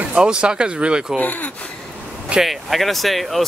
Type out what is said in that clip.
Osaka is really cool. Okay, I gotta say,